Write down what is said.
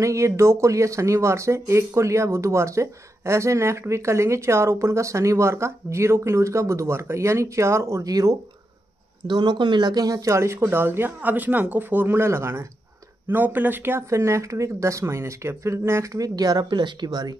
ये 2 को लिया शनिवार से, 1 को लिया बुधवार से, ऐसे नेक्स्ट वीक का लेंगे 4 ओपन का शनिवार का, 0 क्लोज का बुधवार का, यानी 4 और 0 दोनों को मिला के यहाँ 40 को डाल दिया। अब इसमें हमको फॉर्मूला लगाना है, 9 प्लस किया, फिर next week 10 minus किया, फिर next week 11 plus की बारी।